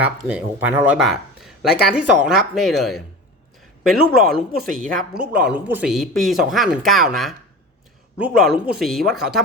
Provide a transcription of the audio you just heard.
ครับนี่6,500 บาท รายการที่2ครับนี่เลย เป็นรูปหล่อหลวงปู่ศรีครับ รูปหล่อหลวงปู่ศรีปี2519นะ รูปหล่อหลวงปู่ศรีวัดเขาถ้ำ